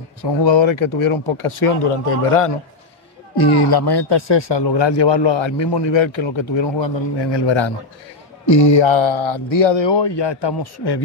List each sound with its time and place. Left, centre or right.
0.2 s speech: left
3.3 s speech: left
8.7 s speech: left